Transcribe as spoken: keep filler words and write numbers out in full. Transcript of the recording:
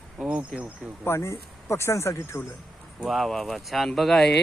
Okay okay okay पाणी पक्ष्यांसाठी ठेवलं. वा वा वा, छान. बघा हे.